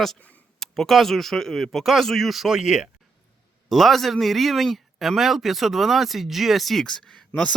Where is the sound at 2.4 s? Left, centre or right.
Centre.